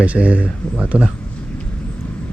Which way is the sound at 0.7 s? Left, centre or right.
Right.